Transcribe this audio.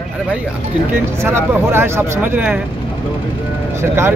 अरे भाई, किनके इशारा पर हो रहा है सब समझ रहे हैं। सरकार।